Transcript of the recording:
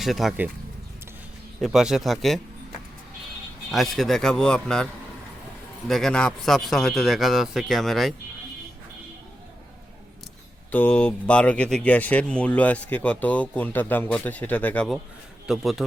থাকে, এ পাশে থাকে। আজকে দেখাবো আপনার, দেখেন আবসা আবসা হয়তো দেখা যাচ্ছে ক্যামেরায়। তো 12 কেজি গ্যাসের মূল্য আজকে কত, কোনটার দাম কত সেটা দেখাবো। তো প্রথম।